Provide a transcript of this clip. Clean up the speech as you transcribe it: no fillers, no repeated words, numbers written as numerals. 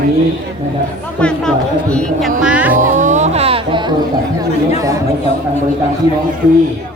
นี้นะครับจนกว่าจะถึง อย่างมา โอ้ค่ะ ก็โตจัดให้มีรถสองแถวสองคันบริการพี่น้องฟรี